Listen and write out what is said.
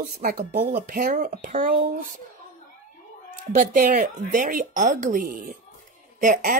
Like a bowl of pearls. But they're very ugly. They're